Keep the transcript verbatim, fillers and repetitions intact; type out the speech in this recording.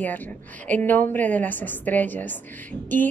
Tierra, en nombre de las estrellas y.